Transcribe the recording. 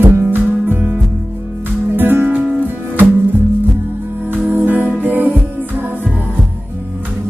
Now the days are flying.